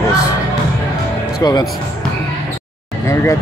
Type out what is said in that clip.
Let's go, Vince. And we got